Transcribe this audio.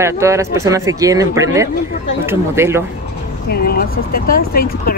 Para todas las personas que quieren emprender, otro modelo. Tenemos todas traen su